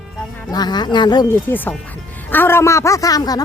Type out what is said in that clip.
นะคะงานเริ่มอยู่ที่2,000เอาเรามาผ้าคามค่ะ